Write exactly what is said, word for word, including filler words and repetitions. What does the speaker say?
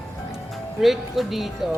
Rate ko dito.